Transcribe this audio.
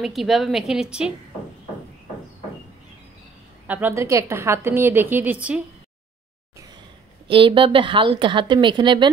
আমি কিভাবে মেখে নিচ্ছি আপনাদেরকে একটা হাতে নিয়ে দেখিয়ে দিচ্ছি। এইভাবে হালকা হাতে মেখে নেবেন।